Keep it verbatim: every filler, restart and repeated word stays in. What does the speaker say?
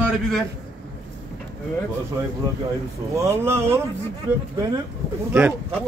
Bir ver. Evet. Vallahi bura bir ayrı soğuk. Vallahi oğlum siz beni burada Gel.